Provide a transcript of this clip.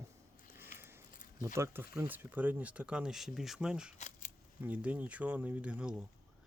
Бо так-то, в принципі, передні стакани ще більш-менш, ніде нічого не відгнило.